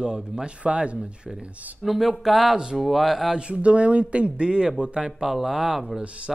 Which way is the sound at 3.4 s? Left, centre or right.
Right.